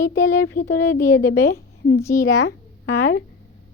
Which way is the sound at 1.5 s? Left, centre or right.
Left.